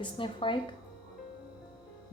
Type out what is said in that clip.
Фейк.